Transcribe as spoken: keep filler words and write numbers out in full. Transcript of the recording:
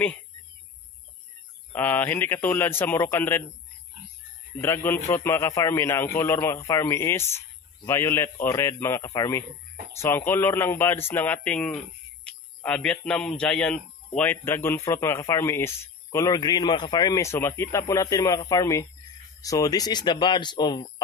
Uh, hindi katulad sa Moroccan Red Dragon Fruit mga ka-farmy na ang color mga ka-farmy is violet or red mga ka-farmy. So ang color ng buds ng ating uh, Vietnam Giant White Dragon Fruit mga ka-farmy is color green mga ka-farmy. So makita po natin mga ka-farmy. So this is the buds of